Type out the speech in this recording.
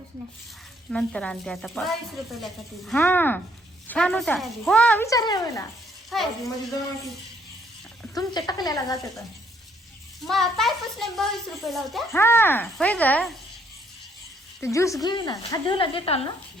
नंतर आणते आता. 22 रुपयाला का तुझी? हा, छान होत्या. हो, विचार यावेळेला. मध्ये जाऊ की. तुमच्या टकल्याला जाते तर. मग पायपच नाही, 22 रुपयाला होत्या. हा, होय ग. ते ज्यूस घेऊ ना. हात धुला डेटॉल ना.